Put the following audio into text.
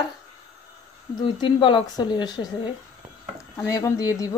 2-3 বলক চলে এসেছে, আমি এখন দিয়ে দিব।